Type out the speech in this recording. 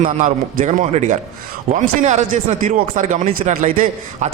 అన్నారు జగన్మోహన్ రెడ్డి గారు. వంశీని అరెస్ట్ చేసిన తీరు ఒకసారి గమనించినట్లయితే.